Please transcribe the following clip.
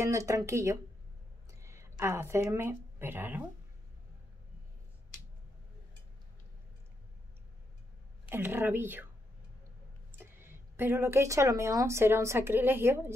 El tranquillo a hacerme, esperaros, el rabillo. Pero lo que he hecho a lo mejor será un sacrilegio.